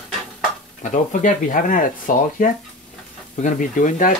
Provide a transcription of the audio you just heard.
Now don't forget, we haven't added salt yet. We're going to be doing that.